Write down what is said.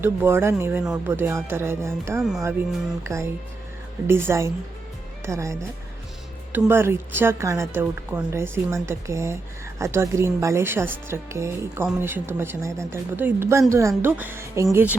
ಇದು ಬಾರ್ಡರ್ ನೀವೇ ನೋಡ್ಬೋದು ಯಾವ ಥರ ಇದೆ ಅಂತ. ಮಾವಿನಕಾಯಿ ಡಿಸೈನ್ ಥರ ಇದೆ. ತುಂಬ ರಿಚಾಗಿ ಕಾಣುತ್ತೆ ಉಟ್ಕೊಂಡ್ರೆ. ಸೀಮಂತಕ್ಕೆ ಅಥವಾ ಗ್ರೀನ್ ಬಳೆ ಶಾಸ್ತ್ರಕ್ಕೆ ಈ ಕಾಂಬಿನೇಷನ್ ತುಂಬ ಚೆನ್ನಾಗಿದೆ ಅಂತ ಹೇಳ್ಬೋದು. ಇದು ಬಂದು ನಂದು ಎಂಗೇಜ್ಮೆಂಟ್.